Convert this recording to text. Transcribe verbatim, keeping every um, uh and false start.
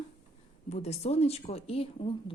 Буде сонечко і у